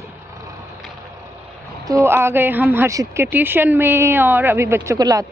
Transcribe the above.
तो आ गए हम हर्षित के ट्यूशन में और अभी बच्चों को लाते।